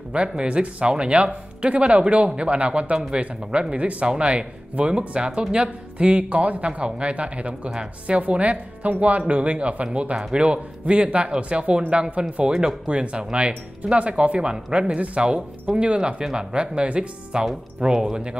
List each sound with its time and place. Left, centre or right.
0.4 s speech: right
8.2 s speech: right